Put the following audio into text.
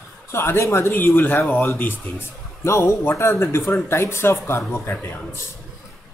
So அதே மாதிரி you will have all these things. Now what are the different types of carbocations?